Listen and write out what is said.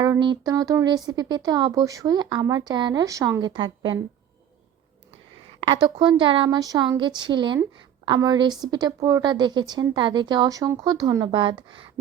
আরও নিত্য নতুন রেসিপি পেতে অবশ্যই আমার চ্যানেলের সঙ্গে থাকবেন। এতক্ষণ যারা আমার সঙ্গে ছিলেন, আমার রেসিপিটা পুরোটা দেখেছেন, তাদেরকে অসংখ্য ধন্যবাদ।